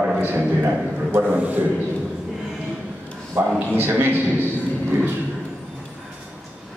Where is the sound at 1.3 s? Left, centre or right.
Right.